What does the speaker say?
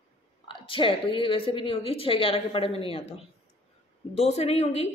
6 तो ये वैसे भी नहीं होगी, 6 11 के पड़े में नहीं आता। 2 से नहीं होगी।